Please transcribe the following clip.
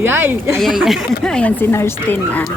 Yay! Ayan, ayan si Nurse Tin ah.